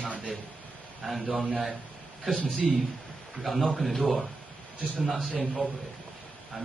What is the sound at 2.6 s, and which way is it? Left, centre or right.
Speech, centre.